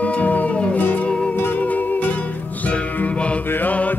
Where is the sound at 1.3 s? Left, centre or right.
Left.